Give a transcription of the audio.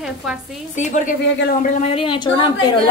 Fue así. Sí, porque fíjate que los hombres la mayoría han hecho gran, pero